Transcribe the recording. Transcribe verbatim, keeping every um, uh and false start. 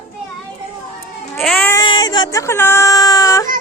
এই দরজা খোলো।